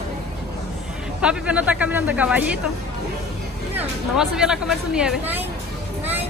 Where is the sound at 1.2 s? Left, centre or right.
Centre.